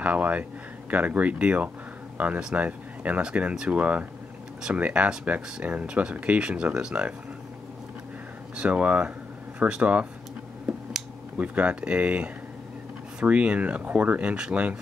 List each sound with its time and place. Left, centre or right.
0.0 s speech: centre
8.5 s speech: centre
11.3 s speech: right